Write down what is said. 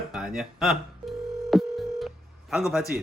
아니야. 방금 봤지?